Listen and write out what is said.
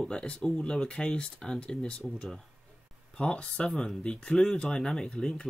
That it's all lowercase and in this order. Part 7, the Gloo Dynamic Link.